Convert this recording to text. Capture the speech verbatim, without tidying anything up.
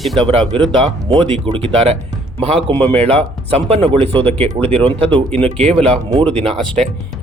ಇದ್ದವರ ವಿರುದ್ಧ ಮೋದಿ ಗುಡುಗಿದ್ದಾರೆ. ಮಹಾಕುಂಭಮೇಳ ಸಂಪನ್ನಗೊಳಿಸೋದಕ್ಕೆ ಉಳಿದಿರುವಂಥದ್ದು ಇನ್ನು ಕೇವಲ ಮೂರು ದಿನ ಅಷ್ಟೇ.